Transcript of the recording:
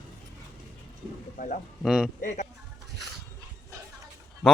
পাইলাম। হুম।